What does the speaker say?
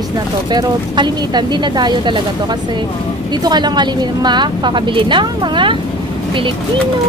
Na to. Pero kalimitan, dinadayo talaga to kasi dito ka lang kalimitan makakabili ng mga Pilipino.